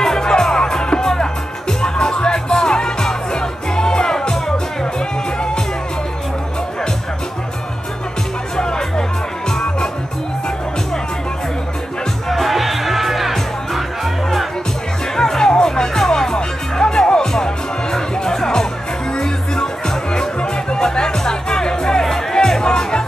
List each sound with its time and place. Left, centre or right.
0.0 s music: centre
8.5 s music: centre
12.3 s music: centre
15.1 s music: centre